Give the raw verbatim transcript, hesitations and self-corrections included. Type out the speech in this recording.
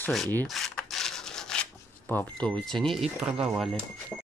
И по оптовой цене и продавали.